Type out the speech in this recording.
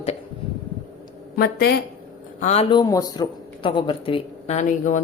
ಮತ್ತೆ ಹಾಲು ಮೊಸರು ತಗೊಬರ್ತೀವಿ. ನಾನು ಈಗ.